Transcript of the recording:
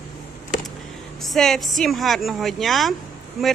Все, всім гарного дня.